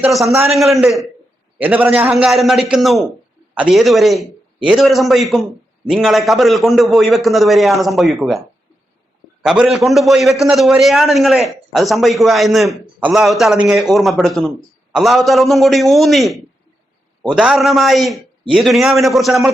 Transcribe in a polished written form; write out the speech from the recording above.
ഇത്ര സന്താനങ്ങളുണ്ട് എന്ന് പറഞ്ഞ അഹങ്കാരം നടിക്കുന്നു. അത് ഏതുവരെ സംഭവിക്കും? നിങ്ങളെ കബറിൽ കൊണ്ടുപോയി വെക്കുന്നത് വരെയാണ് സംഭവിക്കുക. കബറിൽ കൊണ്ടുപോയി വെക്കുന്നത് വരെയാണ് നിങ്ങളെ അത് സംഭവിക്കുക എന്ന് അള്ളാഹു താല നിങ്ങളെ ഓർമ്മപ്പെടുത്തുന്നു. അള്ളാഹു താല ഒന്നും കൂടി ഊന്നി ഉദാഹരണമായി ഈ ദുനിയാവിനെ കുറിച്ച് നമ്മൾ